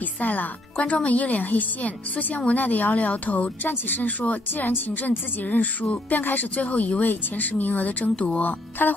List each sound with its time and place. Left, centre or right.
0.2 s speech: left
1.0 s speech: left
3.6 s a woman's voice: left
6.6 s speech: left
8.4 s speech: left